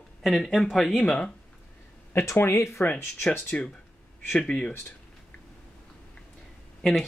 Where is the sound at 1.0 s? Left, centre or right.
Centre.